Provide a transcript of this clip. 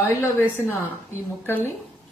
ఆయిల్లో వేసిన ఈ ముక్కల్ని